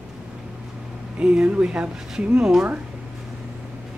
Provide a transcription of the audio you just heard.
And we have a few more.